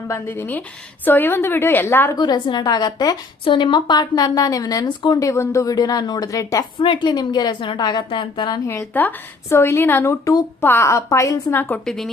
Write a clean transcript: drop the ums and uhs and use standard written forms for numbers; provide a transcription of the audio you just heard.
ಬಂದಿದ್ದೀನಿ. ಸೊ ಈ ಒಂದು ವಿಡಿಯೋ ಎಲ್ಲರಿಗೂ ರೆಸೊನೇಟ್ ಆಗತ್ತೆ. ಸೊ ನಿಮ್ಮ ಪಾರ್ಟ್ನರ್ನ ನೀವು ನೆನೆಸ್ಕೊಂಡು ಈ ಒಂದು ವಿಡಿಯೋನ ನೋಡಿದ್ರೆ ಡೆಫಿನೆಟ್ಲಿ ನಿಮಗೆ ರೆಸೊನೇಟ್ ಆಗತ್ತೆ ಅಂತ ನಾನು ಹೇಳ್ತಾ, ಸೊ ಇಲ್ಲಿ ನಾನು ಟೂ ಪೈಲ್ಸ್ನ ಕೊಟ್ಟಿದ್ದೀನಿ.